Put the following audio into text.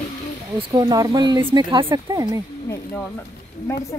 उसको नॉर्मल इसमें खा सकते हैं? नहीं? नहीं, नॉर्मल मेडिसिन।